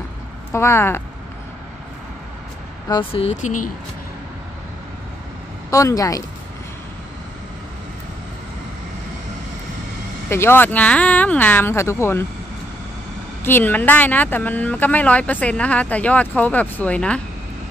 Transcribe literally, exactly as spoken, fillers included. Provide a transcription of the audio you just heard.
เพราะว่า เราซื้อที่นี่ ต้นใหญ่ แต่ยอดงามงามค่ะทุกคน กลิ่นมันได้นะ แต่มันก็ไม่ร้อยเปอร์เซ็นต์นะคะ แต่ยอดเขาแบบสวยนะ